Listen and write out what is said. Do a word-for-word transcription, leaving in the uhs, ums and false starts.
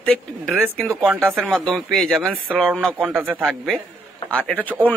প্রত্যেক ড্রেস কিন্তু কন্ট্রাস্টের মাধ্যমে পেয়ে যাবেন, সালোয়ার কন্ট্রাস্টে থাকবে। আর এটা হচ্ছে।